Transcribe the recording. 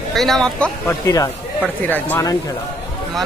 कई नाम आपको? पृथ्वीराज। पृथ्वीराज। मानन खेड़ा।